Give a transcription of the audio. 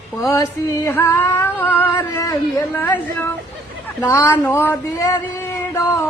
પછી હારે મેલજો નાનો દેરીડો.